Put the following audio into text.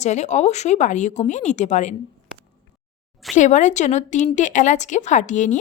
চাইলে অবশ্যই বাড়িয়ে কমিয়ে নিতে পারেন। ফ্লেভারের জন্য 3টে এলাচকে ফাটিয়ে নিয়ে।